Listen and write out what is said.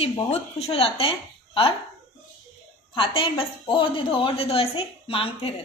बहुत खुश हो जाते हैं और खाते हैं, बस और दे दो और दे दो ऐसे मांगते रहते।